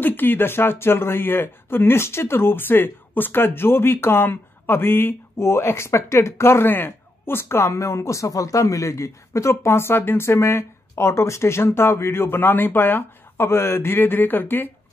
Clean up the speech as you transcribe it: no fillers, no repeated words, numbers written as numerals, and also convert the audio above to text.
की दशा चल रही है तो निश्चित रूप से उसका जो भी काम अभी वो एक्सपेक्टेड कर रहे हैं उस काम में उनको सफलता मिलेगी। मित्रों, 5-7 दिन से मैं out of station था, वीडियो बना नहीं पाया। अब धीरे धीरे करके।